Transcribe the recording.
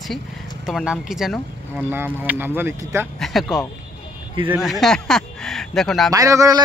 তোমার নাম কি জানো? আমার নাম জানি কিতা। কও। কি জানি? দেখো নাম ভাইরাল করে।